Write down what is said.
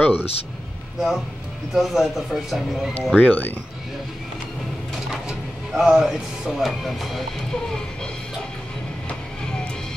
Rose. No, it does that the first time you level up. Really? Yeah. It's select, I'm sorry.